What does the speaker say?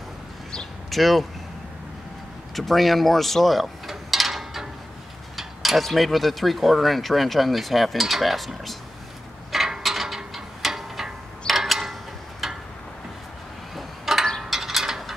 To bring in more soil. That's made with a 3/4 inch wrench on these 1/2 inch fasteners.